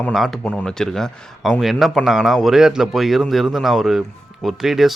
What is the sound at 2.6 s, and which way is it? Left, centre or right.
Speech, centre.